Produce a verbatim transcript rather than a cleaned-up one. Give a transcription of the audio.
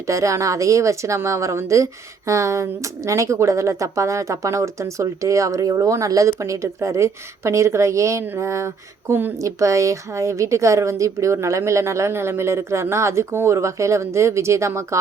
ஆனால் அதையே வச்சு நம்ம அவரை வந்து நினைக்கக்கூடாதுல்ல, தப்பாக தான் தப்பான ஒருத்தன்னு சொல்லிட்டு. அவர் எவ்வளவோ நல்லது பண்ணிகிட்ருக்கிறாரு பண்ணியிருக்கிறார். ஏன் கும் இப்போ என் வீட்டுக்காரர் வந்து இப்படி ஒரு நிலமையில நல்ல நிலமையில இருக்கிறாருன்னா அதுக்கும் ஒரு வகையில் வந்து விஜய் தாம்மா.